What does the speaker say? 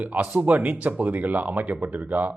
அசுப நீச்ச பகுதிகளில் அமைக்கப்பட்டிருக்கா?